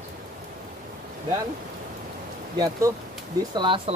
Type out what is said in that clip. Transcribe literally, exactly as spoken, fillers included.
Dan jatuh di sela-sela.